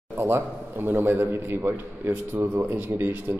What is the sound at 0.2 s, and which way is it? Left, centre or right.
A man's voice, right.